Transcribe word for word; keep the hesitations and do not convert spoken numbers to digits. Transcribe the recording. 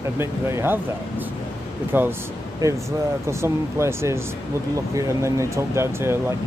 Admit that you have that, because if because uh, some places would look at it and then they talk down to like.